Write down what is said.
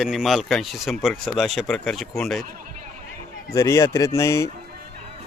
त्यांनी मालकांशी संपर्क साधा. अशा प्रकारचे खोंड आहेत. जरी यात्रेत नाही.